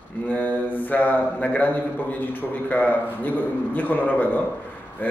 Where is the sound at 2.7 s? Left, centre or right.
Left.